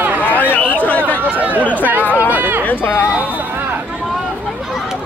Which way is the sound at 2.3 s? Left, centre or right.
Right.